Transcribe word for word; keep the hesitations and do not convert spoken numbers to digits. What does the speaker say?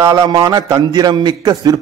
ஏராளமான தந்திரம் மிக்க.